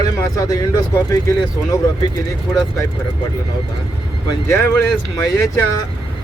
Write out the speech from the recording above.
असा आता इंडोस्कॉपी केली, सोनोग्राफी केली, कुठंच काही फरक पडला नव्हता. पण ज्या वेळेस मैयाच्या